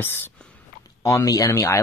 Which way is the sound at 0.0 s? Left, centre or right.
Centre.